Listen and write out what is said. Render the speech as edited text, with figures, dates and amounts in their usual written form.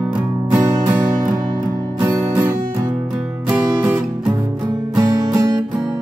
(no speech)